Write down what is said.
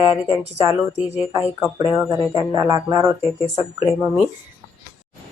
तयारी त्यांची चालू होती. जे काही कपडे वगैरे त्यांना लागणार होते ते सगळे मग मी.